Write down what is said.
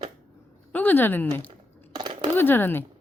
어이구, 잘했네. 어이구, 잘하네.